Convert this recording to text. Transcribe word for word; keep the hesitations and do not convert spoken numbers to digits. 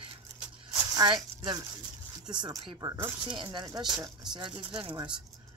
All right, the this little paper. Oopsie, and then it does shit. See, I did it anyways.